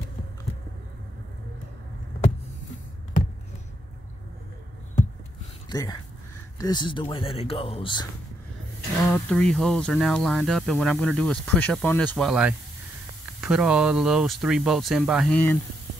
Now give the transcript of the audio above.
There. This is the way that it goes. All three holes are now lined up, and what I'm going to do is push up on this while I put all those three bolts in by hand.